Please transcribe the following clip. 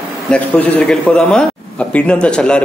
Next ప్రొసీజర్కి వెళ్ళిపోదామా? ఆ పిండి అంతా చల్లారి.